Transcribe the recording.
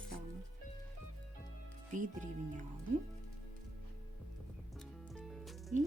Само підрівняли. І